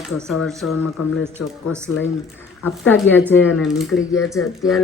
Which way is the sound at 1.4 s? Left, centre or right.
Left.